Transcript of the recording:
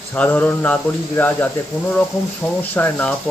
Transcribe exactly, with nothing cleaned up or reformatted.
সাধারণ নাগরিকরা যাতে কোনো রকম সমস্যায় না।